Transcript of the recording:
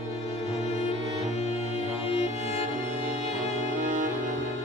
(no speech)